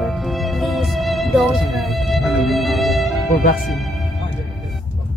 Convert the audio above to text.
Please don't hurt. For vaccine.